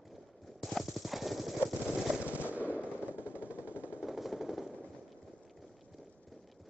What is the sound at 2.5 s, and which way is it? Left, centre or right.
Machine gun, right.